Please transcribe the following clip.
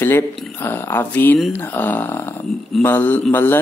Philip, Avin, Merlin.